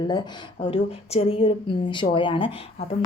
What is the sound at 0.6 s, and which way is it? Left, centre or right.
A woman's voice, left.